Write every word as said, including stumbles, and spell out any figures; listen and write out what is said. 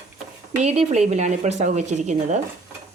Medium ഫ്ലെയിമിലാണ് ഇപ്പോൾ stove വെച്ചിരിക്കുന്നത്.